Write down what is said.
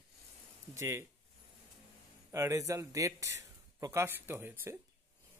যে result date প্রকাশিত হয়েছে।